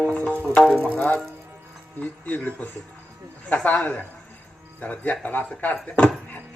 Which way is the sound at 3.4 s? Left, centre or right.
Left.